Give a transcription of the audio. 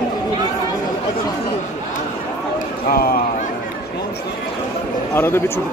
Aa, arada bir çocuk.